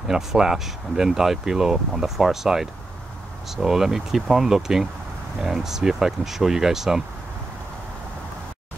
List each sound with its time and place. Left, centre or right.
0.1 s speech: centre